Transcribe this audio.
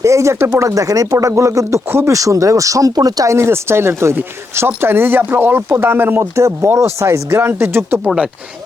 এই যে একটা প্রোডাক্ট দেখেন, এই প্রোডাক্টগুলো কিন্তু খুবই সুন্দর, এগুলো সম্পূর্ণ চাইনিজ স্টাইলের তৈরি, সব চাইনিজ। যে আপনার অল্প দামের মধ্যে বড় সাইজ গ্যারান্টিযুক্ত প্রোডাক্ট।